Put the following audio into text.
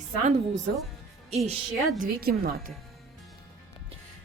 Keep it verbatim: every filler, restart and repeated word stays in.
Санвузол і ще дві кімнати.